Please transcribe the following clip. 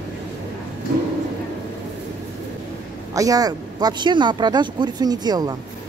А я вообще на продажу курицу не делала.